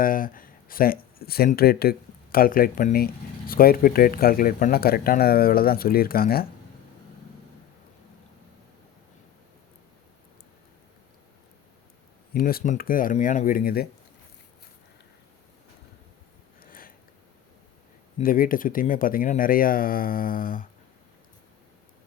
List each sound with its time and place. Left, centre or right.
0.0 s speech: left
12.3 s speech: left
16.6 s a sound: left
18.2 s speech: left